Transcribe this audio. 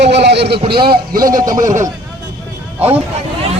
இருக்கக்கூடிய இலங்கை தமிழர்கள்.